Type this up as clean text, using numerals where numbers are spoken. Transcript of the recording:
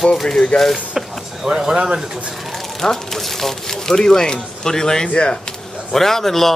Over here, guys. When I'm in, huh? What's it called? Hoodie Lane. Hoodie Lane? Yeah. When I'm in Long